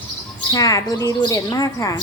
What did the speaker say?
ค่ะ ดูดีดูเด่นมากค่ะ